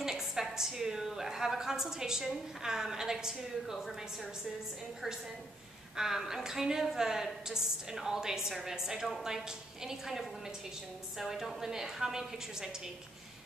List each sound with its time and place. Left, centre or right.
0.0 s a woman's voice: centre
5.9 s a woman's voice: centre